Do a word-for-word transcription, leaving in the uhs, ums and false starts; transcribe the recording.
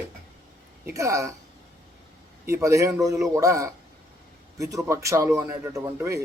ఇక ఈ పదిహేను రోజులు కూడా పితృపక్షాలు అనేటటువంటివి.